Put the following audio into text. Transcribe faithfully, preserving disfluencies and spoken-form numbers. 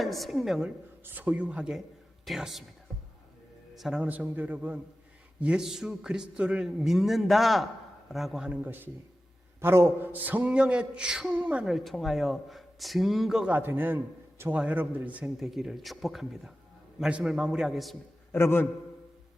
생명을 소유하게 되었습니다. 사랑하는 성도 여러분, 예수 그리스도를 믿는다라고 하는 것이 바로 성령의 충만을 통하여 증거가 되는 저와 여러분들 인생 되기를 축복합니다. 말씀을 마무리하겠습니다. 여러분,